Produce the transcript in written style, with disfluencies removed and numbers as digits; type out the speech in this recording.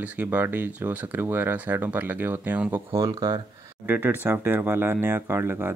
इसकी बॉडी जो स्क्रू वगैरह साइडों पर लगे होते हैं उनको खोल कर अपडेटेड सॉफ्टवेयर वाला नया कार्ड लगा।